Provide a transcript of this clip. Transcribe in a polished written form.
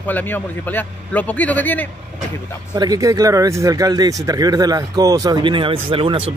Cual la misma municipalidad, lo poquito que tiene, ejecutamos. Para que quede claro, a veces el alcalde se tergiversa las cosas y vienen a veces algunas